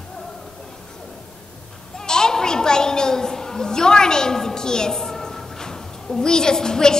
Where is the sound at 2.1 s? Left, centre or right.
Left.